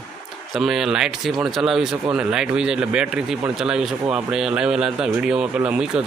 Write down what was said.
તમે લાઇટથી પણ ચલાવી શકો અને લાઇટ વહી જાય એટલે બેટરીથી પણ ચલાવી શકો. આપણે લાવેલા હતા, વિડીયોમાં પહેલાં મૂક્યો.